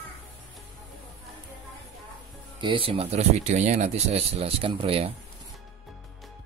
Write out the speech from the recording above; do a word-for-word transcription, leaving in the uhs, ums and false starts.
Oke, simak terus videonya, nanti saya jelaskan bro ya.